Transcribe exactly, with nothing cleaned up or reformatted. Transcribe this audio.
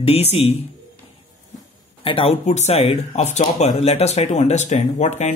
D C at output side of chopper. Let us try to understand what kind.